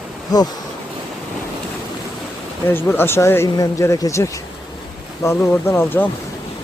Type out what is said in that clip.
Of. Mecbur aşağıya inmem gerekecek. Balığı oradan alacağım.